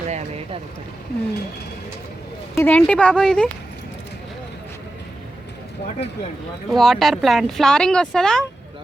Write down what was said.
ఇదేంటి బాబు ఇది? Water plant. Flowering వస్తుందా?